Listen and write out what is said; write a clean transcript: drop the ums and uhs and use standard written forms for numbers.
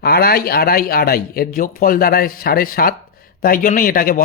2.5 2.5 2.5 এর যোগফল দাঁড়ায় 7.5, তাই জন্যই এটাকে বলা।